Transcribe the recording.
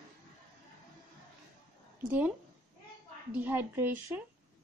Then dehydration.